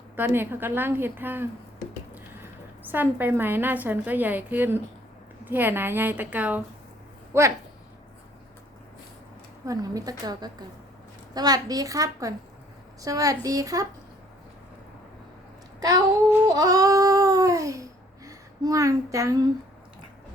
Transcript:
ตอนนี้เขากำลังเฮ็ดทาง สั้นไปไหมหน้าฉันก็ใหญ่ขึ้นแท่หนาใหญ่ตะเกาอ้วน อ้วนกับมิตะเกาก็เกา สวัสดีครับก่อน สวัสดีครับ เกาโอ้ย ง่วงจัง